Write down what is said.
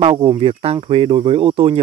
Bao gồm việc tăng thuế đối với ô tô nhập.